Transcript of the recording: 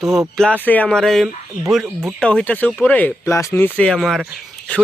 তো প্লাসে আমার এই ভুট্টা হইতেছে উপরে, প্লাস নিচে আমার।